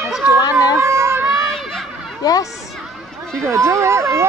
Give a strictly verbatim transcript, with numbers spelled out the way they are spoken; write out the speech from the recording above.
That's Joanna. Yes. She's gonna do it.